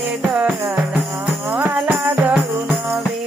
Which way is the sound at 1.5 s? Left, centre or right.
Right.